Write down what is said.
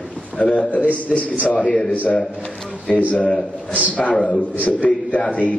And this guitar here is a Sparrow. It's a Big Daddy.